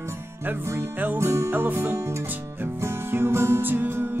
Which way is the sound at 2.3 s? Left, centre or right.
Right.